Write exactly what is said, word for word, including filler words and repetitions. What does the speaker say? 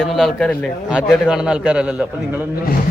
ആൾക്കാരല്ലേ, ആദ്യമായിട്ട് കാണുന്ന ആൾക്കാരല്ലല്ലോ. അപ്പൊ നിങ്ങളൊന്ന്.